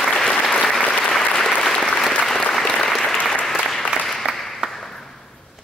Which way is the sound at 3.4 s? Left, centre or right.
Centre.